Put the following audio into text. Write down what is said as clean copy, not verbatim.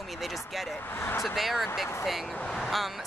Me, they just get it. So they are a big thing.